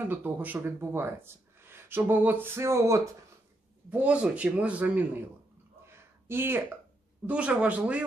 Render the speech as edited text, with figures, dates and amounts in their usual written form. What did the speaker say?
До того, що відбувається. Щоб оце от позу чимось замінило. І дуже важливо.